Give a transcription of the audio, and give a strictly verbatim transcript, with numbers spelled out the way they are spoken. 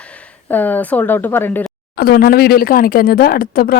Sold out പറയേണ്ടി വരും. അതുകൊണ്ടാണ് വീഡിയോയിൽ കാണിക്കാഞ്ഞത്. അടുത്ത.